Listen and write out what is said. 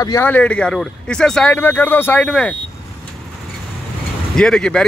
अब यहाँ लेट गया रोड, इसे साइड में कर दो, साइड में। ये देखिए।